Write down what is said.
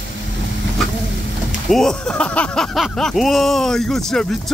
우와. 우와, 이거 진짜 미쳤.